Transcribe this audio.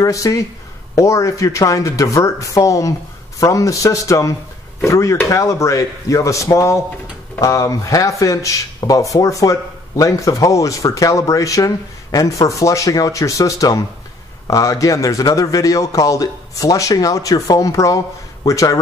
Accuracy, or if you're trying to divert foam from the system through your Calibrate, you have a small half inch, about 4 foot length of hose for calibration and for flushing out your system. Again, there's another video called Flushing Out Your FoamPro, which I